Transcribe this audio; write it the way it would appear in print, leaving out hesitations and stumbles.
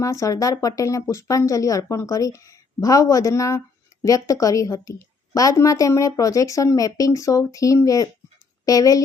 સરદાર પટેલને પુષ્પાંજલિ અર્પણ કરી ભાવવંદના વ્યક્ત કરી હતી. બાદમાં તેમણે projection mapping show theme pavilion.